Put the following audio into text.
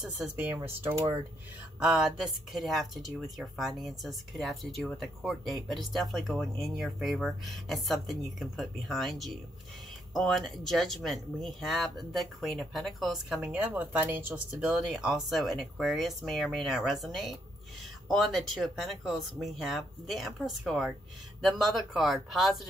Is being restored. This could have to do with your finances, could have to do with a court date, but it's definitely going in your favor and something you can put behind you. On Judgment, we have the Queen of Pentacles coming in with financial stability. Also, an Aquarius may or may not resonate. On the Two of Pentacles, we have the Empress card, the Mother card, positive.